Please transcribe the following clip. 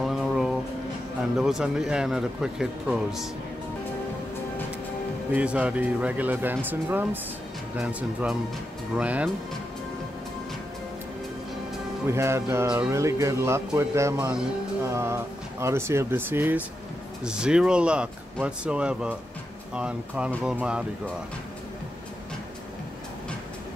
In a row, and those on the end are the Quick Hit Pros. These are the regular dancing drums, Dancing Drum Grand. We had really good luck with them on Odyssey of the Seas. Zero luck whatsoever on Carnival Mardi Gras.